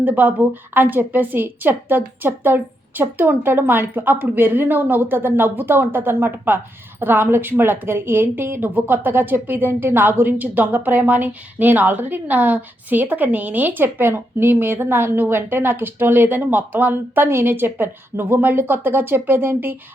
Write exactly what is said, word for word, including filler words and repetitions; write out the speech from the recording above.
బాబు అని చెప్పేసి చెప్తా చెప్తా చెప్తూ ఉంటాడు మాణిక్యం. అప్పుడు వెర్రి నవ్వు నవ్వుతుంది, నవ్వుతూ ఉంటుంది అనమాట ప రామలక్ష్మి వాళ్ళ అత్తగారు. ఏంటి నువ్వు కొత్తగా చెప్పేదేంటి నా గురించి దొంగ ప్రేమ అని? నేను ఆల్రెడీ నా సీతకి నేనే చెప్పాను, నీ మీద నా నువ్వంటే నాకు ఇష్టం లేదని మొత్తం అంతా నేనే చెప్పాను, నువ్వు మళ్ళీ కొత్తగా చెప్పేదేంటి?